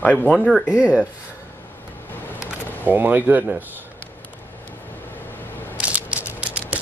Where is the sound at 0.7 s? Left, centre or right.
Centre.